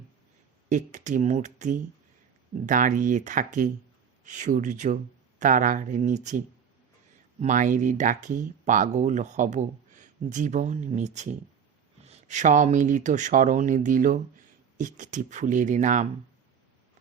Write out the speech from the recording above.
একটি মূর্তি দাঁড়িয়ে থাকে সূর্য তারার নিচে। মায়ের ডাকে পাগল হব জীবন মিছে। সমিলিত স্মরণ দিল একটি ফুলের নাম।